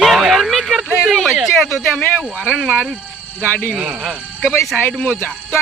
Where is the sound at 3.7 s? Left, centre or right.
Centre.